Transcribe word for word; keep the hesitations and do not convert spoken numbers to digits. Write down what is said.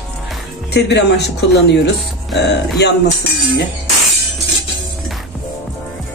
Tedbir amaçlı kullanıyoruz. Ee, yanmasın diye.